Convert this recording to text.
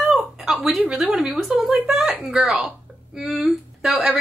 Would you really want to be with someone like that? Girl. Though every